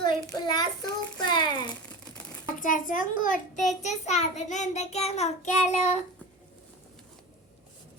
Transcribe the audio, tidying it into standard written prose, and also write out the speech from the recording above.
കുഴപ്പമില്ല, സൂപ്പർ. അച്ചാച്ചൻ കൊടുത്തേച്ച സാധനം എന്തൊക്കെയാ നോക്കിയാലോ.